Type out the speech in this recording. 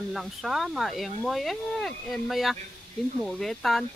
Lang hram a eng mawi em em mai a in hmuh ve tan.